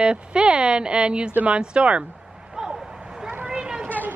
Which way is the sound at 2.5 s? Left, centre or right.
Centre.